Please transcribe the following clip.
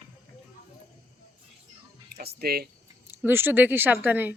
আস্তে। দুষ্টু দেখি সাবধানে।